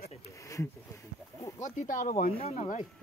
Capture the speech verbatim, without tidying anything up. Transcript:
कति टाढो भन्नु न भाइ।